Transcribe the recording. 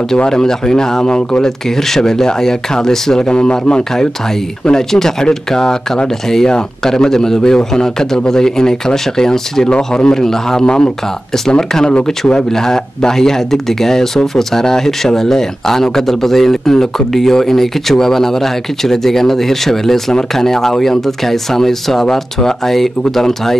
Cabdiwaare, madaxweynaha maamul goboleedka Hirshabelle, ayaa ka hadlay sida lagama maarmaanka ay u tahay wanaajinta xidhiirka kala dhexeeya Qaramada Midoobay, wuxuuna ka dalbaday inay kala shaqeeyaan sidii loo horumarin lahaa maamulka, islamarkaana looga jawaabi lahaa baahiyaha degdega ee soo food saara Hirshabelle. Waxaanu ka dalbaday in la kordhiyo inay ka jawaabaan abaaraha ka jira deegaanada Hirshabelle, islamarkaana ay caawiyaan dadka ay saameyso abaartu ay ugu daran tahay.